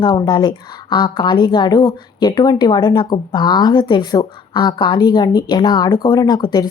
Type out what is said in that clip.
ఉండాలి. ఆ కాళీగాడు ఎటువంటి వాడో నాకు బాగా తెలుసు. ఆ కాళీగాడిని ఎలా ఆడుకోవాలో నాకు తెలుసు.